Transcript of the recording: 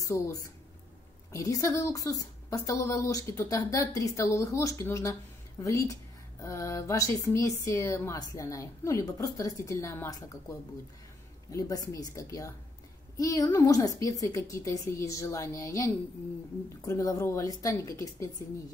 Соус и рисовый уксус по столовой ложке, то тогда 3 столовых ложки нужно влить вашей смеси масляной. Ну, либо просто растительное масло какое будет, либо смесь, как я. И, ну, можно специи какие-то, если есть желание. Я, кроме лаврового листа, никаких специй не ем.